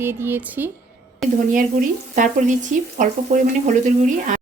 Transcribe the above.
দিয়ে দিয়েছি ধনিয়ার গুঁড়ি, তারপর দিচ্ছি অল্প পরিমাণে হলুদের গুঁড়ি।